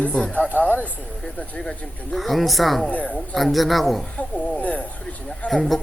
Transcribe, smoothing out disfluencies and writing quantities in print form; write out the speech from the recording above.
다 가렸어요. 그래서 저희가 지금 견적 항상 안전하고 하고 수리 진행하라. 행복.